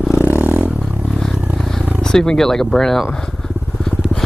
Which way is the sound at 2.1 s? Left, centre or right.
Centre.